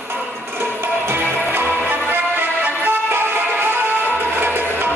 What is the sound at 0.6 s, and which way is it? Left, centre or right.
Music, right.